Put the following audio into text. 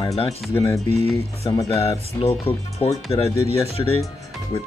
My lunch is gonna be some of that slow cooked pork that I did yesterday with